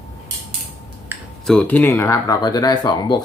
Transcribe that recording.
สูตรที่ 1 นะครับ เราก็จะได้2บวก